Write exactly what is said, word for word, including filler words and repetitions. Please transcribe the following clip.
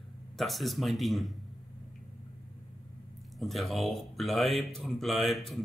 Das ist mein Ding. Und der Rauch bleibt und bleibt und